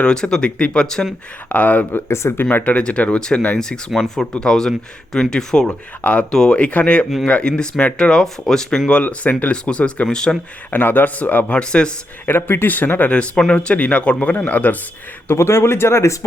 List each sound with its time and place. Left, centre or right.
0.0 s speech: centre
1.5 s speech: left
2.0 s speech: left
2.4 s speech: left; by 5.6 s centre
5.6 s speech: left
6.3 s speech: centre
8.9 s speech: left
10.7 s speech: left; by 11.9 s centre
12.2 s speech: left
13.1 s speech: centre
15.3 s speech: left